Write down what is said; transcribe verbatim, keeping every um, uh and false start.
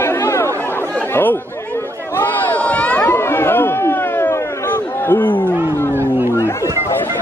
Oh. Oh. Oeh.